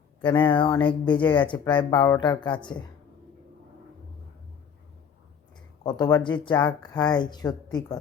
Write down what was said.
কেন অনেক বেজে গেছে, প্রায় 12টার কাছে। কতবার যে চা খাই সত্যি কথা।